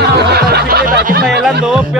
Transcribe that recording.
Chicleta, ¿qué estás hablando vos?